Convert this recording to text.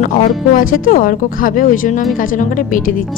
অর্ক আছে তো, অর্ক খাবে, ওই জন্য আমি কাঁচা লঙ্কাটা বেটে দিচ্ছি।